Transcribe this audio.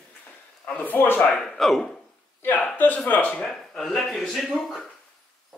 Aan de voorzijde. Oh. Ja, dat is een verrassing, hè? Een lekkere zithoek.